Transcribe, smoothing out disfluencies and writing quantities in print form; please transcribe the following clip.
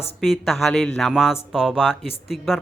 তাসবিহ, তাহলিল, নামাজ, তওবা, ইস্তিগফার।